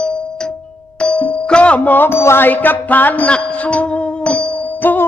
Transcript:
ขอมอบไว้กับท่านนักสู้ ผู้